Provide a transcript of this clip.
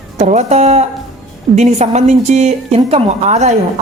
తర్వాత దీనికి సంబంధించి ఇన్కమ్, ఆదాయం.